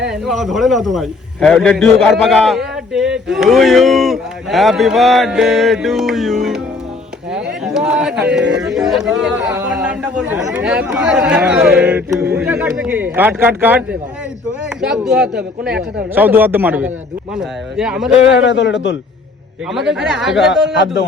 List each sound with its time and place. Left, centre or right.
0.1 s a man's voice: centre
18.4 s speech: left
19.7 s a man's voice: centre